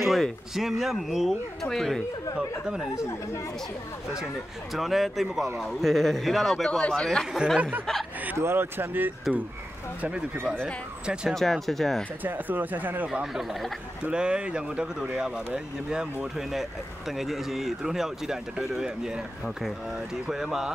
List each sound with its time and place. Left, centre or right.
0.0 s speech: centre
2.7 s speech: centre
4.7 s speech: centre
7.3 s speech: centre
8.4 s speech: right
10.3 s speech: right
11.3 s speech: centre
12.2 s speech: right
13.1 s speech: centre
14.0 s speech: centre
17.2 s speech: centre